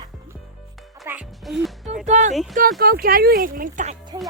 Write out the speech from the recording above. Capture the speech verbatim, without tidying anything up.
เอาไป ก็ ไปดูสิ ก็ก็แค่เห็นมันกัดใช่